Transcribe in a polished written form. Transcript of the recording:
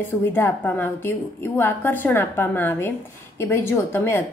સુવિધા આપવામાં આવતી, એવું આકર્ષણ આપવામાં આવે કે ભાઈ, જો તમે